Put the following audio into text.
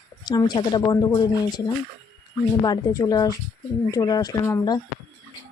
আমি ছাতাটা বন্ধ করে নিয়েছিলাম, নিয়ে বাড়িতে চলে আসলাম আমরা।